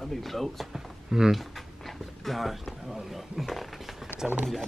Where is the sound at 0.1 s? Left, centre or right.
Centre.